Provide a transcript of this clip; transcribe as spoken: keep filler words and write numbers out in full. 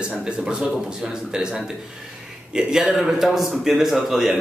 Interesante, el proceso de composición es interesante. Y ya de repente estábamos discutiendo eso otro día, ¿no?